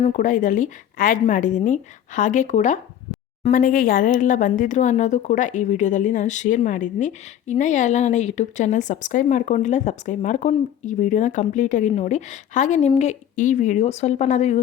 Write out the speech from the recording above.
ಕೂಡ ಇದರಲ್ಲಿ ಆ್ಯಡ್ ಮಾಡಿದ್ದೀನಿ. ಹಾಗೆ ಕೂಡ ಮನೆಗೆ ಯಾರ್ಯಾರೆಲ್ಲ ಬಂದಿದ್ದರು ಅನ್ನೋದು ಕೂಡ ಈ ವಿಡಿಯೋದಲ್ಲಿ ನಾನು ಶೇರ್ ಮಾಡಿದ್ದೀನಿ. ಇನ್ನು ಯಾರೆಲ್ಲ ನನ್ನ YouTube channel subscribe ಮಾಡ್ಕೊಂಡಿಲ್ಲ, ಸಬ್ಸ್ಕ್ರೈಬ್ ಮಾಡ್ಕೊಂಡು ಈ ವಿಡಿಯೋನ ಕಂಪ್ಲೀಟಾಗಿ ನೋಡಿ. ಹಾಗೆ ನಿಮಗೆ ಈ ವಿಡಿಯೋ ಸ್ವಲ್ಪನಾದರೂ ಯೂಸ್.